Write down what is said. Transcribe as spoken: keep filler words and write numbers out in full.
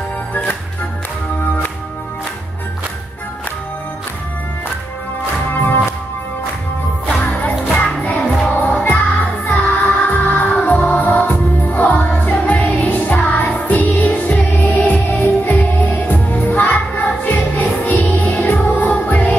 Зараз прагнемо так само, хочемо і щасті жити, гарно вчитись і любити.